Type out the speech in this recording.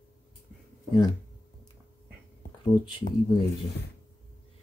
얘는 그렇지, 2분의 1이지.